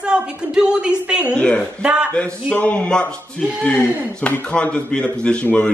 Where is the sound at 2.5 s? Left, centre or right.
Left.